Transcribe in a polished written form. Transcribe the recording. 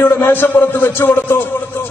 മേശപ്പുറത്ത് വെച്ചുകൊടുത്തു.